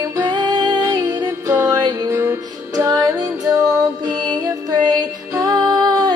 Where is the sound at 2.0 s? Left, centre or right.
Right.